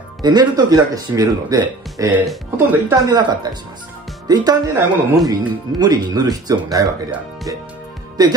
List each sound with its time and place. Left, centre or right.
0.2 s speech: centre